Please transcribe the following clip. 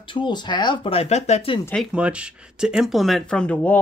Tools have, but I bet that didn't take much to implement from DeWalt.